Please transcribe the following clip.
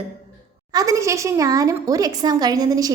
അതിനുശേഷം ഞാനും ഒരു എക്സാം കഴിഞ്ഞതിന്.